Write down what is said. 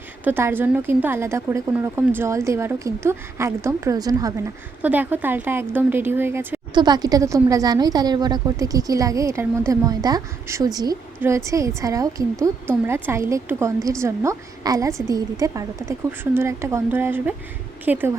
তো তার জন্য কিন্তু আলাদা করে কোনো রকম জল দেওয়ারও কিন্তু একদম প্রয়োজন হবে না। তো দেখো তালটা একদম রেডি হয়ে গেছে। তো বাকিটা তো তোমরা জানোই তালের বড়া করতে কী কী লাগে। এটার মধ্যে ময়দা, সুজি রয়েছে, এছাড়াও কিন্তু তোমরা চাইলে একটু গন্ধের জন্য এলাচ দিয়ে দিতে পারো, তাতে খুব সুন্দর একটা গন্ধ আসবে, খেতেও।